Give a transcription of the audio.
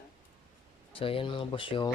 So ayan mga boss yung